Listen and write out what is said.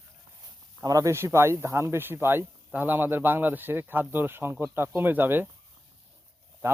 আমরা বেশি পাই, ধান বেশি পাই, তাহলে আমাদের বাংলাদেশে খাদ্যর সংকটটা কমে যাবে।